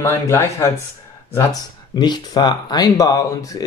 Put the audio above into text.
Gleichheitssatz nicht vereinbar. Und